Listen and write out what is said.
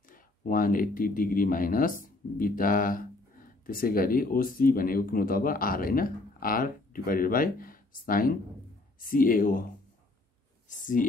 180 degree minus beta. त्यसै गरी ओसी भनेको कुन हो त अब? आर होइन, R divided by sine CAO।